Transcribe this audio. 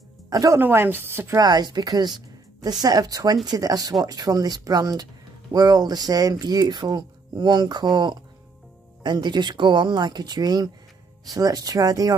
I don't know why I'm surprised, because the set of 20 that I swatched from this brand were all the same, beautiful, one coat, and they just go on like a dream. So let's try the